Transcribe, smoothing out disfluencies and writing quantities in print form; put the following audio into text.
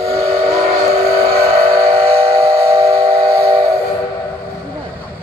すごい。